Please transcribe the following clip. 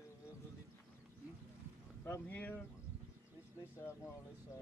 From here, this place more or less.